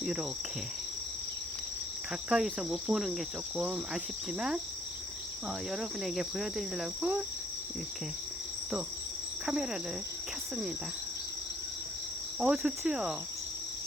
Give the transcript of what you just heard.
이렇게 가까이서 못 보는 게 조금 아쉽지만 여러분에게 보여드리려고 이렇게 또 카메라를 켰습니다. 좋지요?